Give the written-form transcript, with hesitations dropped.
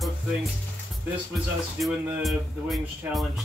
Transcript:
Cook things. This was us doing the wings challenge.